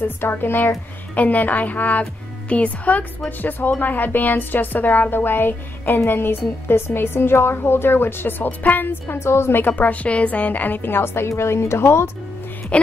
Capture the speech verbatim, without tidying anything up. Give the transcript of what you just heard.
It's dark in there. And then I have these hooks, which just hold my headbands just so they're out of the way, and then these this mason jar holder, which just holds pens, pencils, makeup brushes, and anything else that you really need to hold. And